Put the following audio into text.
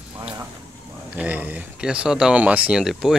É, aqui é só dar uma massinha depois.